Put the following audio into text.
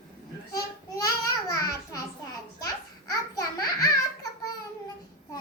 Merhaba arkadaşlar. Ablama ayakkabını.